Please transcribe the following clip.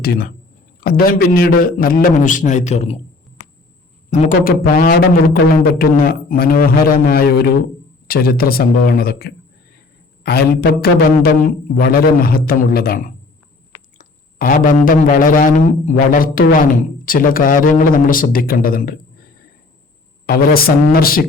അദ്ദേഹം പിന്നീട് നല്ല മനുഷ്യനായി തീർന്നു. നമുക്കൊക്കെ പാഠം ഉൾക്കൊള്ളാൻ പറ്റുന്ന മനോഹരമായ ഒരു ചരിത്ര സംഭവമാണ് അതൊക്കെ. അയൽപ്പക്ക ബന്ധം വളരെ മഹത്വമുള്ളതാണ്. ആ ബന്ധം വളരാനും വളർത്തുവാനും ചില കാര്യങ്ങൾ നമ്മൾ ശ്രദ്ധിക്കേണ്ടതുണ്ട്. അവരെ സന്ദർശിക്കുക.